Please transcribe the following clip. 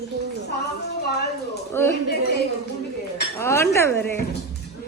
ஆண்டவரே.